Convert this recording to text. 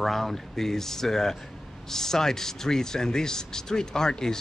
Around these side streets, and this street art is